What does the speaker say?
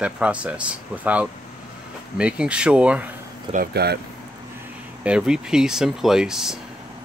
That process without making sure that I've got every piece in place.